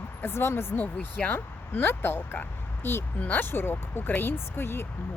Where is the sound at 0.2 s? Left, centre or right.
Left.